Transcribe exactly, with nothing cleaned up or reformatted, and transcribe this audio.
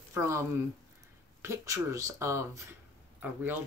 From pictures of a real